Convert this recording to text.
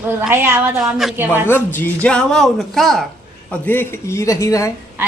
रहे आवा तो वहाँ मिल के बाद। मतलब जीजा आवा उनका, और देख ई रही रहे।